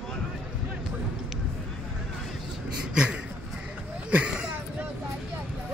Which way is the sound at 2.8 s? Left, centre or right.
Centre.